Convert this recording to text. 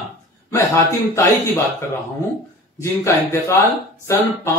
मैं हातिम ताई की बात कर रहा हूं, जिनका इंतकाल सन